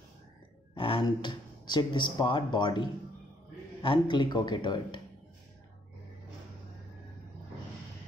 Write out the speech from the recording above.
and check this part body and click OK to it.